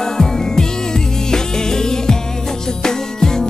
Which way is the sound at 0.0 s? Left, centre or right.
Centre.